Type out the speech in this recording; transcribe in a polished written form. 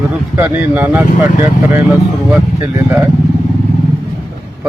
विरोधकांनी नाना काड्या करायला सुरुवात केलेला आहे.